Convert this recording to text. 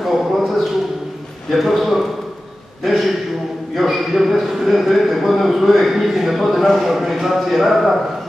Kao procesu je profesor Dešić još 1959. godine u svojoj knjizi Metode naučne organizacije rada.